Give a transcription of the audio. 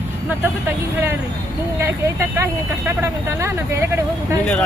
ಮತ್ತೊಬ್ಬ ತಂಗಿ ಹೇಳ್ಯಾಳ್ರಿ, ಹಿಂಗೆ ಐತಕ್ಕ, ಹಿಂಗೆ ಕಷ್ಟ ಪಡಕಂತಾನ, ನಾ ಬೇರೆ ಕಡೆ ಹೋಗಿ ಊಟ.